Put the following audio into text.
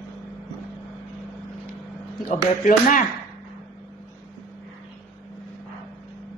Overflow na.